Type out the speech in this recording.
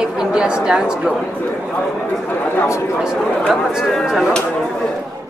India stands globally. I screwed it up, but still, chalo.